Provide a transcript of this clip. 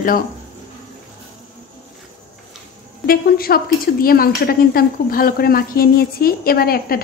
দেখুন সব কিছু দিয়ে মাংসটা কিন্তু আমি খুব ভালো করে মাখিয়ে নিয়েছি। এবারে একটা